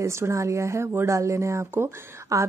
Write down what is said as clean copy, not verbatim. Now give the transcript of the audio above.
Paste बना लिया है वो डाल लेना है आपको। आप।